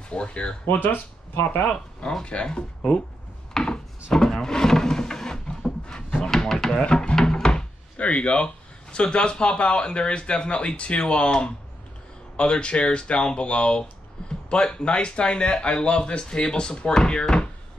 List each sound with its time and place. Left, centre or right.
0.1 s speech: left
0.7 s speech: left
1.7 s speech: left
3.5 s wood: centre
4.1 s drawer open or close: centre
6.5 s a sound: centre
6.8 s speech: left
7.2 s wood: centre
8.0 s speech: left